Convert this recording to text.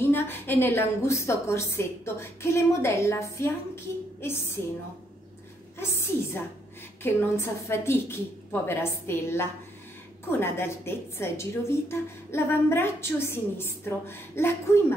E nell'angusto corsetto che le modella fianchi e seno. Assisa, che non s'affatichi, povera stella, con ad altezza e girovita l'avambraccio sinistro, la cui